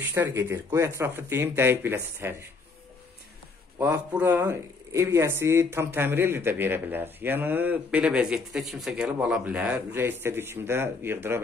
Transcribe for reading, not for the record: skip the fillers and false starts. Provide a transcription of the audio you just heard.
İşlər gedir. Qoy ətraflı deyim, dəqiq biləsiniz hər. Bax, bura ev yiyəsi tam təmir eləyir də verə bilər. Yəni, belə vəziyyətdə də kimsə gəlib ala bilər. Ürək istədiyi kimi də yığdıra bilər.